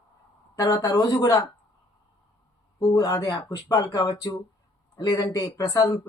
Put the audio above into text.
తర్వాత రోజు కూడా పువ్వు అదే పుష్పాలు కావచ్చు, లేదంటే ప్రసాదం.